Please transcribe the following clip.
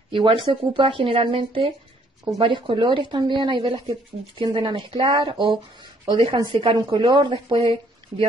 Igual se ocupa generalmente con varios colores también. Hay velas que tienden a mezclar o dejan secar un color, después.